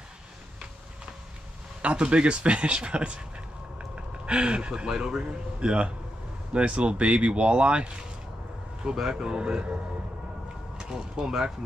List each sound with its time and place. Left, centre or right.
1.8 s speech: right
9.1 s speech: right
11.1 s speech: centre